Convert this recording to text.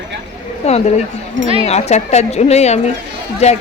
তো আমাদের ওই মানে আচারটার জন্যই আমি যা।